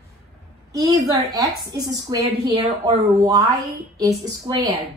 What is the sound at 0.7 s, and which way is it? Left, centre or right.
A woman's voice, centre.